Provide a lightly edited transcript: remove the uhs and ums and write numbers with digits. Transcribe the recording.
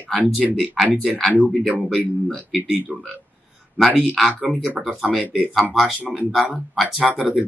അനുജൻ അനൂപിന്റെ മൊബൈലിൽ നിന്ന് കിട്ടിയിട്ടുണ്ട്. നടി ആക്രമിക്കപ്പെട്ട സമയത്തെ സംഭാഷണം എന്താണ്? പശ്ചാത്തലത്തിൽ.